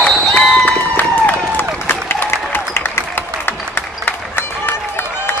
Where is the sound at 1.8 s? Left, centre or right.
Left.